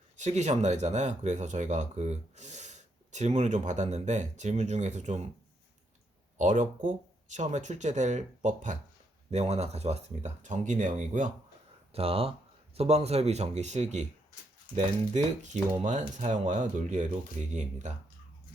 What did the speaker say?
실기 시험 날이잖아요. 그래서 저희가 그 질문을 좀 받았는데 질문 중에서 좀 어렵고 시험에 출제될 법한 내용 하나 가져왔습니다. 전기 내용이고요. 자, 소방설비 전기 실기 랜드 기호만 사용하여 논리회로 그리기입니다.